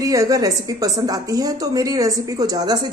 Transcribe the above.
अगर रेसिपी पसंद आती है तो मेरी रेसिपी को ज़्यादा से